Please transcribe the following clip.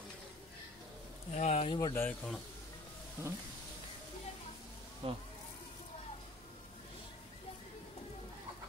ایہہ جی وڈا اک ہن۔ ہاں۔ ہاں۔